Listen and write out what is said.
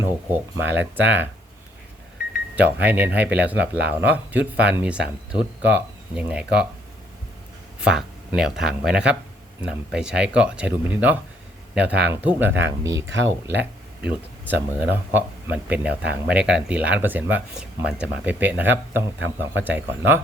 66 มาแล้วจ้า เจาะให้เน้นให้ไปแล้วสำหรับเราเนาะชุดฟันมี 3 ชุดก็ยังไงก็ ฝากแนวทางไว้นะครับนำไปใช้ก็ใช้ดูมินิเนาะแนวทางทุกแนวทางมีเข้าและหลุดเสมอเนาะเพราะมันเป็นแนวทางไม่ได้การันตี1,000,000%ว่ามันจะมาเป๊ะๆนะครับ ต้องทำความเข้าใจก่อนเนาะ